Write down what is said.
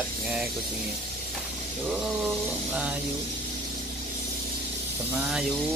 Nggak kucingnya. Oh, mlayu. Mlayu.